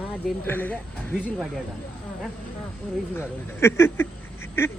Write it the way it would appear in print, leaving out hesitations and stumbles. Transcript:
James whistle ಮಾಡಿ ಅಡ, whistle ಮಾಡಿ.